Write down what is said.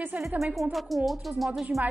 Isso, ele também conta com outros modos de